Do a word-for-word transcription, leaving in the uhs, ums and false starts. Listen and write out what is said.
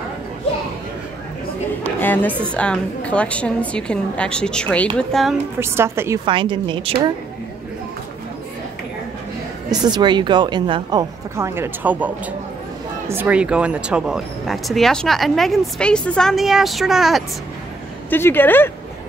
And this is um, collections. You can actually trade with them for stuff that you find in nature. This is where you go in the, oh, they're calling it a towboat. This is where you go in the towboat. Back to the astronaut, and Megan's face is on the astronaut. Did you get it?